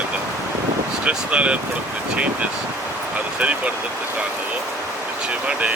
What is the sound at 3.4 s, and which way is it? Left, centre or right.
Speech, centre.